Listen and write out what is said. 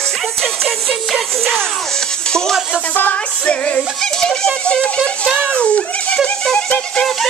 What the fox say?